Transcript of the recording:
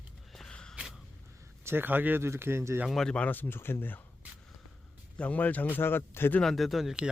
제 가게에도 이렇게 이제 양말이 많았으면 좋겠네요. 양말 장사가 되든 안 되든 이렇게.